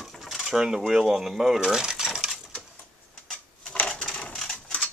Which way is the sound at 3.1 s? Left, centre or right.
Centre.